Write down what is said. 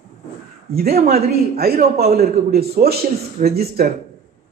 இதே மாதிரி ஐரோப்பாவில் இருக்கக்கூடிய சோஷியலிஸ்ட் ரெஜிஸ்டர்.